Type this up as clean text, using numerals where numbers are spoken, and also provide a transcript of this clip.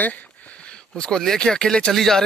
उसको लेके अकेले चली जा रहे।